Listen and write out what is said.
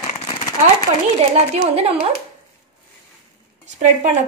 Add பண்ணி இது எல்லாத்தையும் வந்து நம்ம ஸ்ப்ரெட் பண்ண.